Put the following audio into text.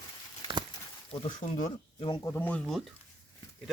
কত সুন্দর এবং কত মজবুত। এটা।